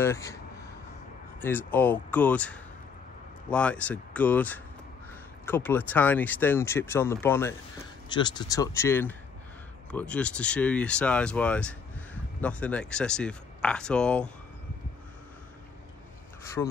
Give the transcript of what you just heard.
Is all good. Lights are good. Couple of tiny stone chips on the bonnet just to touch in, but just to show you size wise, nothing excessive at all. Front